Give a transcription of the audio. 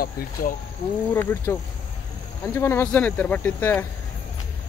ಪೂರ ಬಿಡ್ಚೋ. ಅಂಚೆ ಮನ ಮಸ್ತ್ ಜನ ಇತ್ತಾರೆ, ಬಟ್ ಇತ್ತೆ.